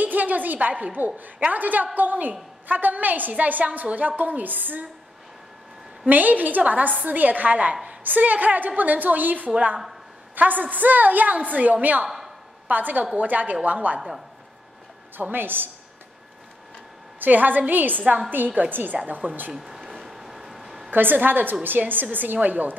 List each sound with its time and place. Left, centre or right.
0.0 s a woman's voice: right
6.0 s a woman's voice: right
12.0 s a sound: centre
12.6 s a woman's voice: right
15.1 s a woman's voice: right
17.2 s a woman's voice: right
19.5 s a sound: centre
20.9 s a woman's voice: right